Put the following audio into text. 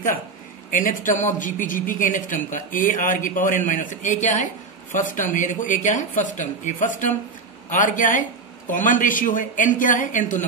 का nth term of GP, GP के nth term का a r की power n minus ए क्या है, फर्स्ट टर्म है। देखो ए क्या है, first term, a first term, r क्या है, कॉमन रेशियो है, एन क्या है, एन तो।